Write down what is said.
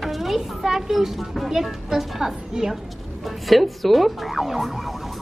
Für mich sage ich, jetzt das passt ihr. Findest du? Ja.